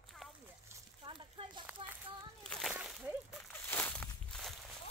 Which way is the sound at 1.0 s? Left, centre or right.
Centre.